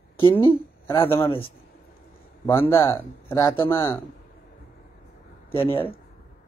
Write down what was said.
किन्ने रातोमा बेच्ने भन्दा रातोमा के अरे।